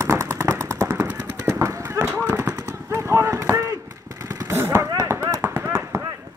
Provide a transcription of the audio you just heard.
Three quarters to C. Red, red, red, red.